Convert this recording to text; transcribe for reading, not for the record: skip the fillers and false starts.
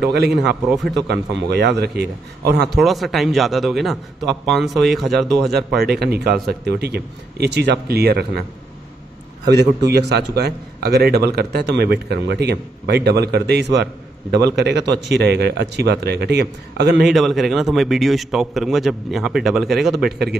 होगा, लेकिन हाँ प्रॉफिट तो कंफर्म होगा, याद रखिएगा। और हाँ थोड़ा सा टाइम ज़्यादा दोगे ना तो आप 500, 1000, 2000 पर डे का निकाल सकते हो, ठीक है। ये चीज़ आप क्लियर रखना। अभी देखो 2x आ चुका है, अगर ये डबल करता है तो मैं वेट करूँगा, ठीक है। भाई डबल कर दे इस बार, डबल करेगा तो अच्छी रहेगा, अच्छी बात रहेगा, ठीक है। अगर नहीं डबल करेगा ना तो मैं वीडियो स्टॉप करूँगा, जब यहाँ पे डबल करेगा तो वेट करके।